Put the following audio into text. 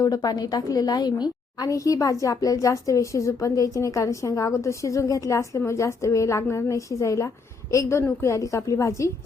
एवढं पाणी टाकलेलं आहे मी. आणि ही भाजी आपल्याला जास्त वेळ शिजू पण द्यायची नाही, कारण शेंगा अगोदर शिजून घेतल्या असल्यामुळे जास्त वेळ लागणार नाही शिजायला. एक दोन उकळी आली का आपली भाजी.